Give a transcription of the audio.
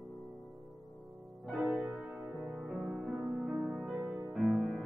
(no speech)